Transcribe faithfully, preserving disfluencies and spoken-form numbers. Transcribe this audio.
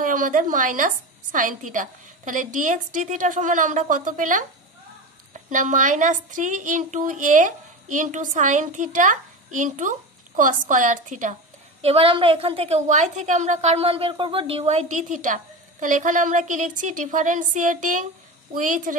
আমাদের minus sine theta. তাহলে dx D theta সমান আমরা কত পেলাম না minus three into a into sine theta into cos square theta. এবার আমরা এখান থেকে ওয়াই থেকে আমরা কার মান বের করবো? Dy D theta. তাহলে এখানে আমরা কি লিখছি? Differentiating with.